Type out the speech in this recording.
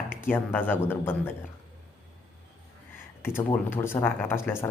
नाटकी अंदाज अगोदर बंद कर. तिचं बोलणं थोडंसं रागात असल्यासारखं.